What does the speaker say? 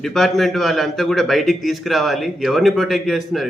Department వాళ్ళంతా కూడా బయటికి తీసుకురావాలి. ఎవరిని ప్రొటెక్ట్ చేస్తున్నారు?